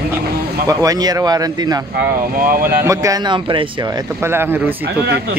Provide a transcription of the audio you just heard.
Hindi mo 1 year warranty na. Oo, mawawala lang. Magkano ang presyo? Ito pala ang Rusi 250.